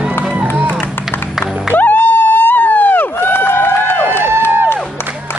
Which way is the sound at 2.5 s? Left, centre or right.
Left.